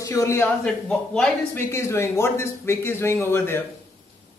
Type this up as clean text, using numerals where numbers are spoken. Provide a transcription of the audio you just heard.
Surely ask that why this wick is doing, what this wick is doing over there.